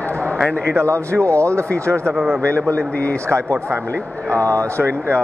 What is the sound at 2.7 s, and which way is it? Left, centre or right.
Speech, left.